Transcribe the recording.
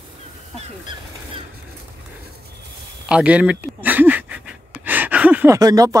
आगे मिट्टी। अड़ंगा।